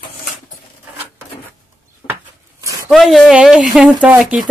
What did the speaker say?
Oiê, tô aqui.